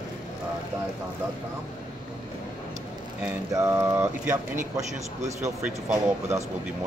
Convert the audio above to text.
Diatone.com. And if you have any questions, please feel free to follow up with us. We'll be more